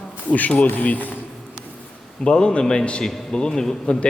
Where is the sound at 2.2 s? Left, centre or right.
Centre.